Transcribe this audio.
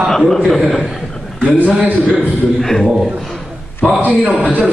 이렇게 연상해서 외울 수도 있고, 박정희라고 한자로.